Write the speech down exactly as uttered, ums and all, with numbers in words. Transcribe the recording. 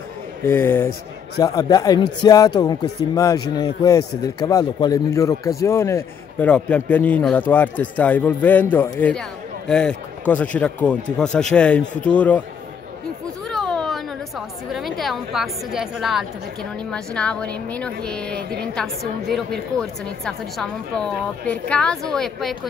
Eh, ha iniziato con questa immagine equestre del cavallo, quale migliore occasione, però pian pianino la tua arte sta evolvendo e eh, cosa ci racconti? Cosa c'è in futuro? In futuro non lo so, sicuramente è un passo dietro l'altro, perché non immaginavo nemmeno che diventasse un vero percorso. Ho iniziato diciamo un po' per caso e poi è